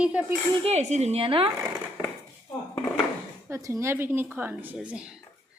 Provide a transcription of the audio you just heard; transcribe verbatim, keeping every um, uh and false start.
পিকনিকে হৈছে ধুনীয়া ন? ধুনীয়া পিকনিক খোৱা হৈছে আজি।